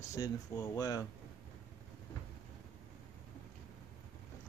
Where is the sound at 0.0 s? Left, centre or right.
Centre.